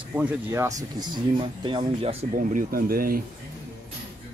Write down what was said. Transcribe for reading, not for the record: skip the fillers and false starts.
Esponja de aço aqui em cima, tem alum de aço bombril também.